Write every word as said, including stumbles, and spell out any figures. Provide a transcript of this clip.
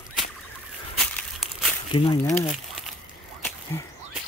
Aquí no hay nada.